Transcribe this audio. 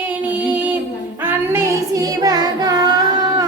அன்னை சிவகா.